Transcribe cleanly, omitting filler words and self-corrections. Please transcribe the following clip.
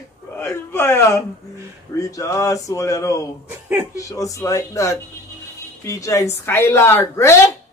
Right fire. Reach asshole, you know. Just like that. Featuring Skylar Grey.